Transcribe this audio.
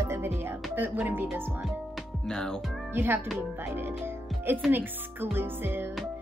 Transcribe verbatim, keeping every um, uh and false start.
A video, but it wouldn't be this one. No. You'd have to be invited. It's an exclusive.